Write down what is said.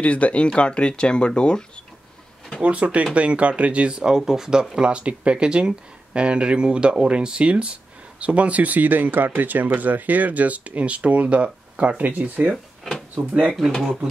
Here is the ink cartridge chamber door. Also take the ink cartridges out of the plastic packaging and remove the orange seals. So once you see the ink cartridge chambers are here, just install the cartridges here. So black will go to